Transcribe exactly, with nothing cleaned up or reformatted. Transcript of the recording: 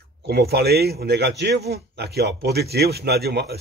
Como eu falei, o negativo, aqui ó, positivo, sinal de,